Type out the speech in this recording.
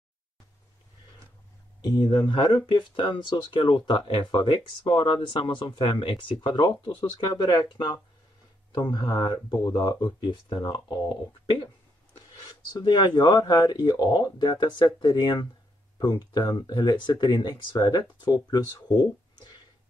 I den här uppgiften så ska jag låta f av x vara detsamma som 5x i kvadrat och så ska jag beräkna de här båda uppgifterna A och B. Så det jag gör här i A, det är att jag sätter in punkten, eller sätter in x-värdet 2 plus h.